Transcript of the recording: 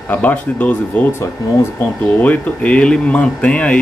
Abaixo de 12 volts, ó, com 11.8, ele mantém aí